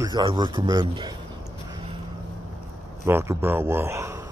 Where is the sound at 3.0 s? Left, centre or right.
Centre.